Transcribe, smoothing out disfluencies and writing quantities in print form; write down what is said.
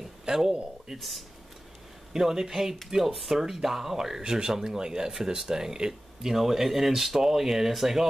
at all. It's, you know, and they pay, you know, $30 or something like that for this thing. It, you know, and installing it, it's like, oh,